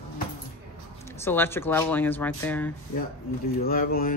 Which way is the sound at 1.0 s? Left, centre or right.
Centre.